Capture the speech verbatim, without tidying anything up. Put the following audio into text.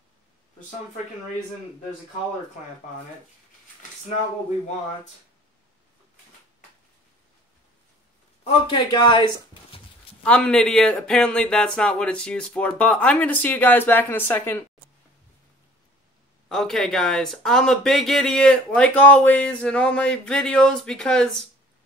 For some freaking reason, there's a collar clamp on it. It's not what we want. Okay, guys, I'm an idiot. Apparently, that's not what it's used for, but I'm gonna see you guys back in a second. Okay, guys, I'm a big idiot, like always, in all my videos, because